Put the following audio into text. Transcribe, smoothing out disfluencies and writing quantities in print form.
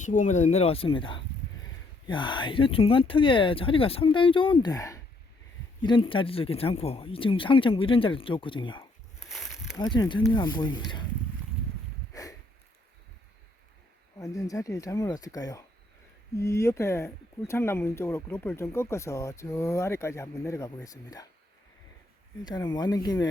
15m 내려왔습니다. 야, 이런 중간 턱에 자리가 상당히 좋은데 이런 자리도 괜찮고 지금 상층부 이런 자리도 좋거든요. 가지는 전혀 안 보입니다. 완전 자리를 잘못 왔을까요? 이 옆에 굴참나무 쪽으로 로프를 좀 꺾어서 저 아래까지 한번 내려가 보겠습니다. 일단은 왔는 김에.